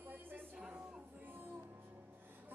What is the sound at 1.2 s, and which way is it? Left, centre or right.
Music, right.